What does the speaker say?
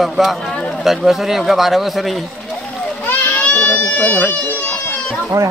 Uggwá 10 bosóri, uggwá 12 bosóri.